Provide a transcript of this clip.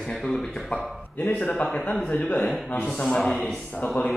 Itu lebih cepat. Ini sudah paketan bisa juga ya, langsung sama di toko.